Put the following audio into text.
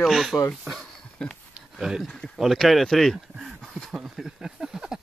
First. Right. On the count of three.